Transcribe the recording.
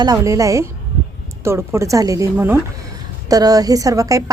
लावलेला आहे, तोडफोड झालेली म्हणून. तर हे सर्व काही.